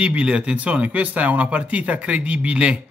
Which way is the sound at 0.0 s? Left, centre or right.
Centre.